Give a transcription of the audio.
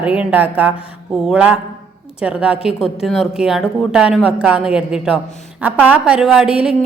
ഉണ്ടാക്കുക, പൂള ചെറുതാക്കി കൊത്തി നുറുക്കിയാണ്ട് കൂട്ടാനും വെക്കാമെന്ന് കരുതിട്ടോ. അപ്പോൾ ആ പരിപാടിയിൽ.